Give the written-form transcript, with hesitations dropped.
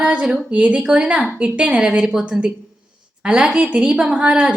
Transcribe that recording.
మహారాజులు ఏది కోరినా ఇట్టే నెరవేరిపోతుంది. అలాగే దిలీప మహారాజు.